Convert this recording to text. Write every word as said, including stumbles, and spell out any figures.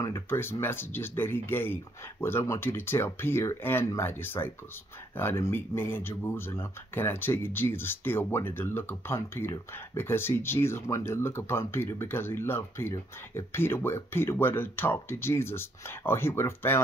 One of the first messages that he gave was, I want you to tell Peter and my disciples uh, to meet me in Jerusalem. Can I tell you, Jesus still wanted to look upon Peter, because see, Jesus wanted to look upon Peter because he loved Peter. If Peter were, if Peter were to talk to Jesus, or he would have found